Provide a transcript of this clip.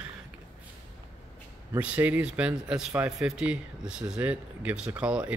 Mercedes-Benz S550, this is it. Give us a call at